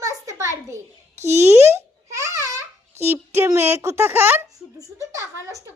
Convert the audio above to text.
বাঁচতে পারবে। কি? হ্যাঁ। কিপটে মেয়ে কোথাকার! শুধু শুধু টাকা নষ্ট।